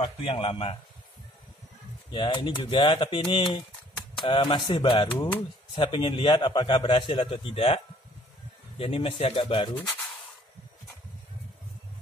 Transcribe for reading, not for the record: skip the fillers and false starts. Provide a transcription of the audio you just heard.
Waktu yang lama. Ya, ini juga, tapi ini masih baru. Saya ingin lihat apakah berhasil atau tidak. Ya, ini masih agak baru.